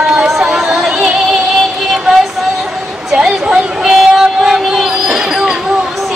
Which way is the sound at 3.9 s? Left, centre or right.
Centre.